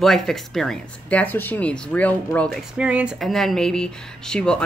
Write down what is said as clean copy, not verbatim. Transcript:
Life experience. That's what she needs, real world experience, and then maybe she will